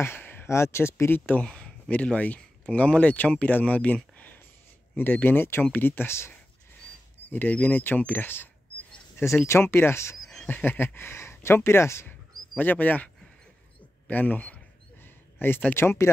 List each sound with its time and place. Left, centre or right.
0.0 s a sound: left
0.5 s speech: left
1.4 s speech: centre; by 6.3 s left
7.2 s speech: left
9.5 s speech: left
10.3 s a sound: left
10.6 s speech: left
12.5 s speech: left
15.4 s speech: left